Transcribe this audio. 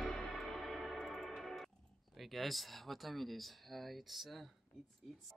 Hey guys, what time it is? It's